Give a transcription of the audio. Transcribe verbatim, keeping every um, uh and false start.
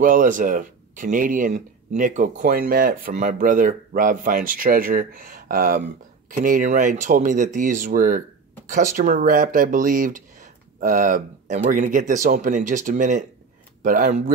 Well as a Canadian nickel coin mat from my brother Rob Finds Treasure. Um, Canadian Ryan told me that these were customer wrapped, I believed, uh, and we're gonna get this open in just a minute. But I'm